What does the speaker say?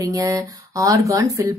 Argon fill.